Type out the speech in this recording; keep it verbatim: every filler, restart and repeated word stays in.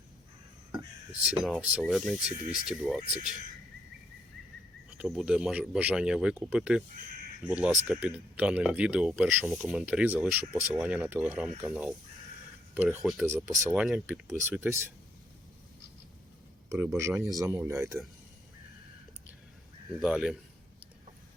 Ціна оселедниці двісті двадцять. Хто буде бажання викупити, будь ласка, під даним відео у першому коментарі залишу посилання на телеграм-канал. Переходьте за посиланням, підписуйтесь. При бажанні замовляйте. Далі.